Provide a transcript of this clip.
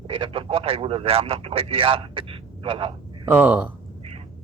এটা তোর কথাই বোঝা যায়, আমরা তো পাইছি আজ বেলা। ও।